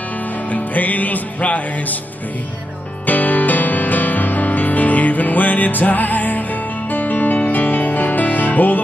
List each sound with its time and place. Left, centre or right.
0.5 s music: left
3.1 s music: left